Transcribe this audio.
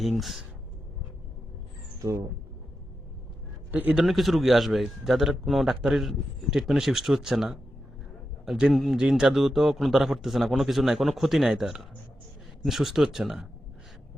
হিংস। তো তো এই ধরনের কিছু রুগী আসবে যাদের কোনো ডাক্তারের ট্রিটমেন্টে সুস্থ হচ্ছে না, জিন জিন জাদু তো কোনো ধরা পড়তেছে না, কোনো কিছু নাই, কোনো ক্ষতি নাই তার, কিন্তু সুস্থ হচ্ছে না।